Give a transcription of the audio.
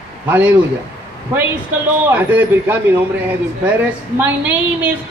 Aleluya. Praise the Lord. Antes de explicar, mi nombre es Edwin Pérez. My name is